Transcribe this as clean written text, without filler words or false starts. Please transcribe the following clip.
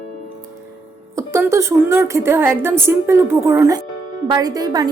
অত্যন্ত সুন্দর খেতে হয়, একদম সিম্পল উপকরণে বাড়িতেই বানিয়ে।